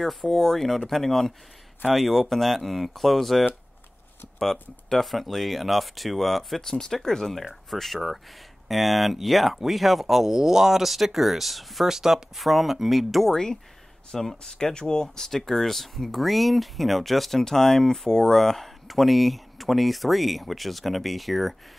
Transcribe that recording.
Or four, you know, depending on how you open that and close it, but definitely enough to fit some stickers in there for sure. And yeah, we have a lot of stickers. First up from Midori, some schedule stickers green, you know, just in time for 2023, which is going to be here